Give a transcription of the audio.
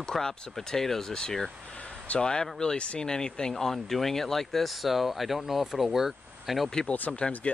Crops of potatoes this year. So I haven't really seen anything on doing it like this, so I don't know if it'll work. I know people sometimes get